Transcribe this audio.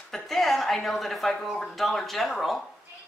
But then I know that if I go over to Dollar General,